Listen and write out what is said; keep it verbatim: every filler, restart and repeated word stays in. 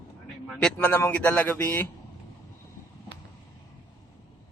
Pit man namong gidala gabi.